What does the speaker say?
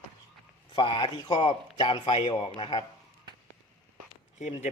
ฝาที่ครอบจานไฟออกนะครับ ที่มันจะ